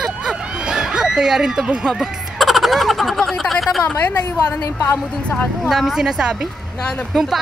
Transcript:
Kaya rin to bumabagsak. Baka makita kita mamaya, naiwanan na yung paa mo dun sa ano. Ang dami sinasabi. Nahanap Yung paa.